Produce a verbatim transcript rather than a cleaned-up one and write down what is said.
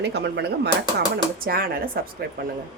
Comment பண்ணுங்கள். மறக்காமல் நம்ம சேனலை சப்ஸ்கிரைப் பண்ணுங்கள்.